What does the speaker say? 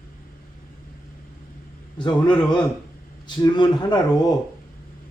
그래서 오늘은 질문 하나로.